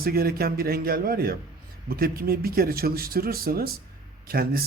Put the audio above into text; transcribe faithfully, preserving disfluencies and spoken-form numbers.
Gereken bir engel var ya. Bu tepkimeyi bir kere çalıştırırsanız kendisi